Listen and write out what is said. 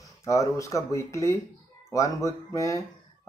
और उसका weekly 1 week में।